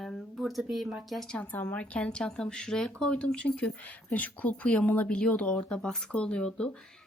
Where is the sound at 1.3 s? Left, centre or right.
Left.